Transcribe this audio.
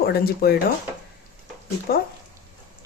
உடஞ்சி போயிடும். இப்போ.